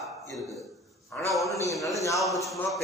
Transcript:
இருக்குது. ஆனால் ஒன்று நீங்கள் நல்லா ஞாபகம் வச்சுக்கணும்.